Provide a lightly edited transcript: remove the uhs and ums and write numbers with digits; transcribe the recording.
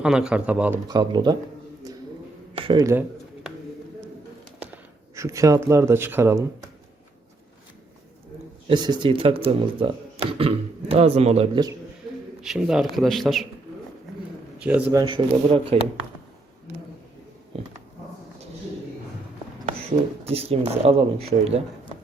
Anakarta bağlı bu kabloda. Şöyle şu kağıtları da çıkaralım. SSD'yi taktığımızda lazım olabilir. Şimdi arkadaşlar, cihazı ben şöyle bırakayım. Şu diskimizi alalım şöyle.